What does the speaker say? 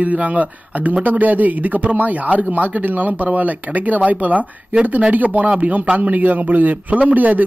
இருக்கிறாங்க. அது மட்டும் கிடையாது, இதுக்கப்புறமா யாருக்கு மார்க்கெட் இல்லைனாலும் பரவாயில்ல, கிடைக்கிற வாய்ப்பெல்லாம் எடுத்து நடிக்க போனா அப்படின்னு பிளான் பண்ணிக்கிறாங்க பொழுது. சொல்ல முடியாது.